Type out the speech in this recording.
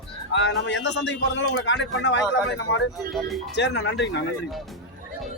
நம்ம எந்த சந்தைக்கு போகிறதாலும் உங்களை கான்டாக்ட் பண்ணால் வாங்கிக்கலாமா இந்த மாடு? சரிண்ணா, நன்றிங்கண்ணா, நன்றி.